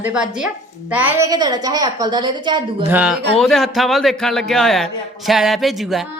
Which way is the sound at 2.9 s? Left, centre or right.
Centre.